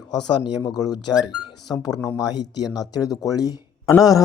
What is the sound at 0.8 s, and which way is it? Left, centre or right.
A man's voice, left.